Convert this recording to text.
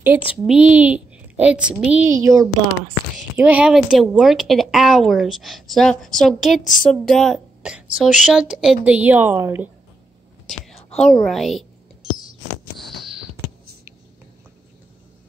It's me, your boss. You haven't done work in hours, so get some done. So shut in the yard. All right.